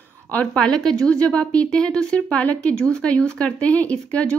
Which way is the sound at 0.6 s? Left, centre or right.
Centre.